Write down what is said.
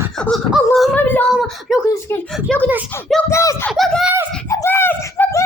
Allah'ıma bile ama. Loch Ness gel. Loch Ness, Loch Ness, Loch Ness, Loch Ness, Loch.